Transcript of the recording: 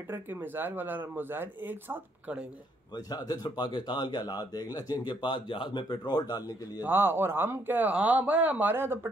के मिसाइल वाला मिसाइल एक साथ खड़े हुए। वजह तो पाकिस्तान के हालात देखना, जिनके पास जहाज में पेट्रोल डालने के लिए। हाँ, और हम क्या, हाँ भाई हमारे यहाँ तो।